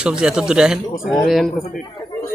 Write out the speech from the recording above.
সবজি এত দূরে আহেন?